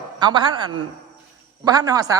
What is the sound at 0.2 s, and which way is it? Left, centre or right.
Speech, centre.